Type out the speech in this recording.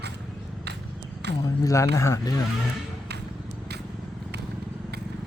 อ๋อมีร้านอาหารด้วยเหรอเนี่ย